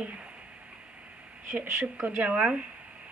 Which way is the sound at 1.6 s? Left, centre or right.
Right.